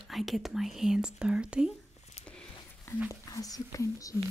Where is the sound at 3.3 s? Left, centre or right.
Left.